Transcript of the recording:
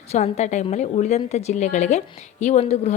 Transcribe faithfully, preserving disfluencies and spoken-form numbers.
So ಅಂಥ ಟೈಮಲ್ಲಿ ಉಳಿದಂಥ ಜಿಲ್ಲೆಗಳಿಗೆ ಈ ಒಂದು ಗೃಹ.